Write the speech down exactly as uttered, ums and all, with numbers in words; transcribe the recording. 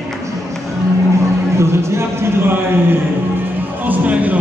Da sind sie ab, die drei Aussteiger.